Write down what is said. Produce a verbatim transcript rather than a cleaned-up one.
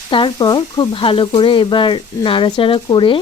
তারপর খুব ভালো করে এবার নাড়াচাড়া করে।